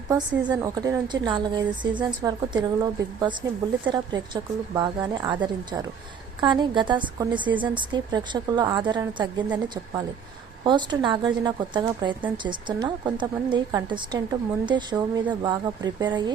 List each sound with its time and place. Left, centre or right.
0.1 s a woman's voice: centre
10.6 s a woman's voice: centre